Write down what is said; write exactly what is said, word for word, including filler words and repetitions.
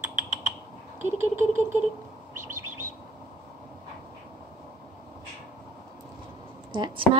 Kitty, kitty, kitty, kitty, kitty. That's my